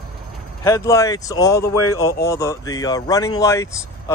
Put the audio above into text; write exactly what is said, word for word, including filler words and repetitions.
Headlights all the way, all, all the, the uh, running lights.